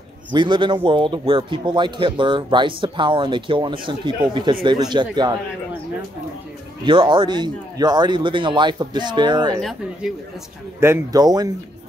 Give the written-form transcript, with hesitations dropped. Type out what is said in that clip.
We live in a world where people like Hitler rise to power and they kill innocent people because they reject God. I want nothing to do with. You're already living a life of despair. No, I want nothing to do with this kind of. Then go and